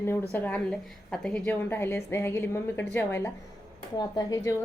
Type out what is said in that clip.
एवढं सगळं आणलंय. आता हे जेवण राहिलेच नाही, ह्या गेली मम्मीकडे जेवायला. तर आता हे जेवण.